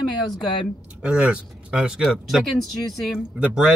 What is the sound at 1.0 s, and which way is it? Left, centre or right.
Speech, centre.